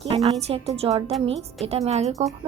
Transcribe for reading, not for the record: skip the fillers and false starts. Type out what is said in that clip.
আর নিয়েছি একটা জর্দা মিক্স, এটা আমি আগে কখনো